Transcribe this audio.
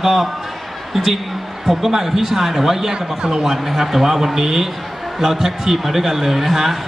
ก็ จริงๆ ผมก็มากับพี่ชายแต่ว่าแยกกันมาคนละวันนะครับ แต่ว่าวันนี้เรา tag team มาด้วยกันเลยนะฮะ